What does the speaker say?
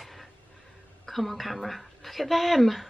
Come on camera, look at them.